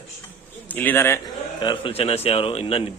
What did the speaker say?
ಇಲ್ಲಿದ್ದಾರೆ ಕಲರ್ಫುಲ್ ಚೆನ್ನಸಿ ಅವರು. ಇನ್ನ.